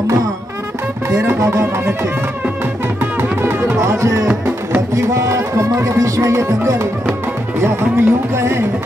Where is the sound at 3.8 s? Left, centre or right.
Right.